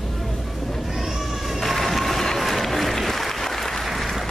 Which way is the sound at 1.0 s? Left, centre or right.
Centre.